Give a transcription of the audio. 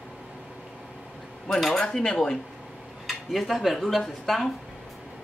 Bueno, ahora sí me voy. Y estas verduras están.